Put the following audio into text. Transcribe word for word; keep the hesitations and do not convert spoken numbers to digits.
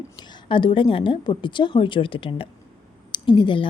അതുകൂടെ ഞാൻ പൊട്ടിച്ച് ഒഴിച്ചു കൊടുത്തിട്ടുണ്ട്. ഇനി ഇതെല്ലാം.